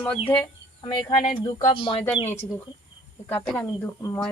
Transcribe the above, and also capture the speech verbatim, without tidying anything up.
মধ্যে আমি এখানে দু কাপ ময়দা নিয়েছি, দেখুন এই কাপের আমি দু ময়দা।